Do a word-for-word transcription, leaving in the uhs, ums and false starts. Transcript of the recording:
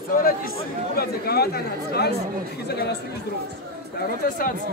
სწორედ ის გულაძე გაატანა წყალს ხიდზე გადასვლის დროს. და როდესაც.